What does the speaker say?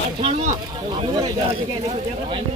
98.